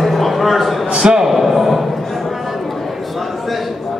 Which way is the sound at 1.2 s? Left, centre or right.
Centre.